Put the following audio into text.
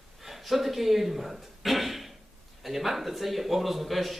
Що таке є аліменти? Аліменти — це є, образно кажучи,